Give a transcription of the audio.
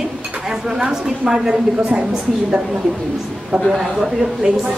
I am pronouncing it margarine because I'm still in the Philippines. But when I go to your place,